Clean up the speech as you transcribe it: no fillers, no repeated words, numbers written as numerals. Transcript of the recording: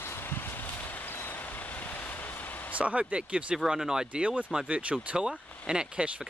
So I hope that gives everyone an idea with my virtual tour. And at Cash for